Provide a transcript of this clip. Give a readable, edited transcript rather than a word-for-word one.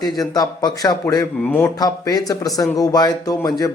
जनता पक्षापुढे मोठा पेच प्रसंग उभा आहे, तो म्हणजे.